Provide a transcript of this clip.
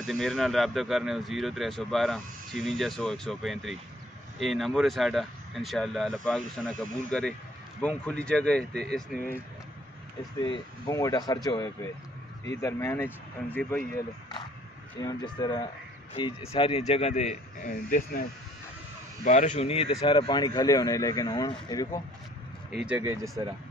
تے میرے نال رابطہ کرنے ہو، 0312 5600 135، ایہہ نمبر ہے ساڈا۔ انشاءاللہ اللہ پاک تساں نا قبول کرے۔ بہوں کھلی جگہ ہے تے اس تے بہوں وڈا خرچہ ہویا پیا۔ ایہہ درمیان وچ اورنگزیب بھائی ہے۔ ایہہ ہن جس طرح ایہہ ساری جگہ تے دسنا ہے، بارش ہونی ہے تے سارا پانی کھلے ہونا ہے، لیکن ہن ایہہ ویکھو، ایہہ جگہ جس طرح۔